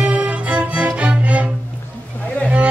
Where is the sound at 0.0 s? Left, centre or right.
Right.